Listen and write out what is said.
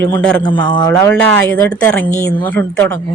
കൊണ്ട് ഇറങ്ങും. അവൾ അവളുടെ ആയുധം എടുത്ത് ഇറങ്ങി എന്ന് പറഞ്ഞിട്ട് തുടങ്ങും.